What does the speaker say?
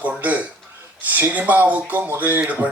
கொண்டு சினிமாவுக்கும் முதலீடு.